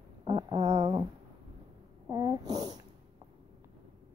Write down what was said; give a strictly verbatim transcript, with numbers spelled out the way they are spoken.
Uh-oh.